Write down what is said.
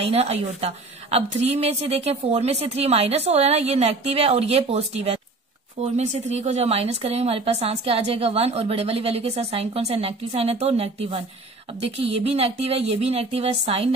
Iota. अब 3 में से देखें, 4 में से 3 माइनस हो रहा है ना, ये नेगेटिव है और ये पॉजिटिव है। 4 में से 3 को जब माइनस करेंगे हमारे पास आंसर क्या आ जाएगा 1, और बड़े वाली वैल्यू के साथ साइन कौन सा नेगेटिव साइन है तो -1। अब देखिए ये भी नेगेटिव है, ये भी नेगेटिव है, साइन।